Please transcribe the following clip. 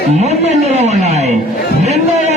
ముందంజలో ఉన్నాయి. రెండవ.